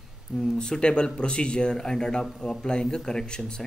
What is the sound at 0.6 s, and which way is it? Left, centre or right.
Speech, left.